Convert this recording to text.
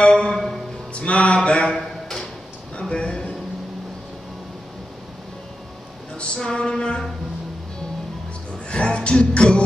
It's my bad, it's my bad. No son of mine is gonna have to go.